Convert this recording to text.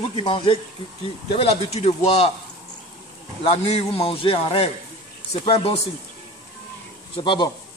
Vous qui mangez, qui avez l'habitude de voir la nuit, vous mangez en rêve, c'est pas un bon signe. C'est pas bon.